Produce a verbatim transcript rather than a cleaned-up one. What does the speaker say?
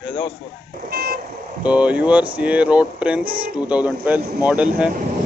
तो व्यूअर्स, ये road Prince दो हज़ार बारह मॉडल है।